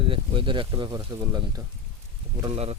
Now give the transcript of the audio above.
ওয়েদারের একটা ব্যাপার আছে বললামই তো, উপরওয়ালার।